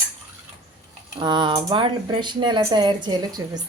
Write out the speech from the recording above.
వాళ్ళ బ్రష్ని ఎలా తయారు చేయాలో చూపిస్తాను.